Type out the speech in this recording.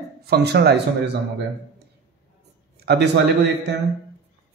Functional isomerism हो गए। अब इस वाले को देखते हैं हम।